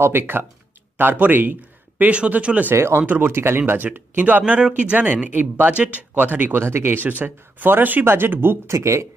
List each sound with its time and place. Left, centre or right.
0.2 s speech: right
2.0 s speech: right
2.7 s speech: right
3.0 s speech: right
3.7 s speech: right
4.6 s speech: right
5.1 s speech: right
6.6 s speech: right
8.6 s speech: right